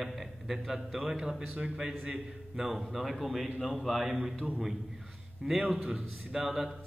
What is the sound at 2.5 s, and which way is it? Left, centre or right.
A man's voice, centre.